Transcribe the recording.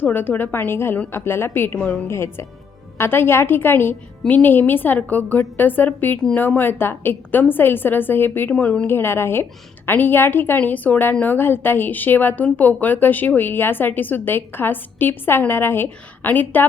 थोडं थोडं पाणी घालून आपल्याला पीठ मळून घ्यायचं आहे. आता या ठिकाणी मी नेहमीसारखं घट्टसर पीठ न मळता एकदम सैलसर असं हे पीठ मळून घेणार आहे. आणि या ठिकाणी सोडा न घालताही शेवातून पोकळ कशी होईल यासाठी सुद्धा एक खास टीप सांगणार आहे आणि त्या.